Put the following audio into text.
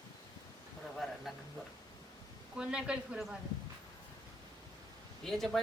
बरोबर नका करू. कोण नाही करीत फुलं भारत. याच्या पाय.